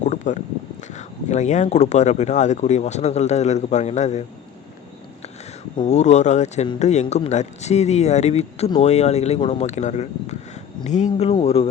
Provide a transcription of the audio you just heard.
கொடுப்பார். ஓகேங்களா? ஏன் கொடுப்பார் அப்படின்னா அதுக்குரிய வசனங்கள் தான் இதில் இருக்குது பாருங்கள். என்ன அது? ஊர் ஊராக சென்று எங்கும் நற்செய்தியை அறிவித்து நோயாளிகளை குணமாக்கினார்கள். நீங்களும் ஒரு